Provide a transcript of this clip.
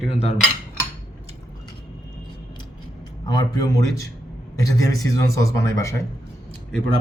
এটা কিন্তু দারুণ। আমার প্রিয় মরিচ, এটা দিয়ে আমি সিজওয়ান সস বানাই বাসায়। এরপর।